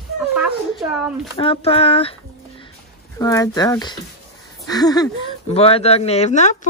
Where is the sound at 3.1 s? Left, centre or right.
Centre.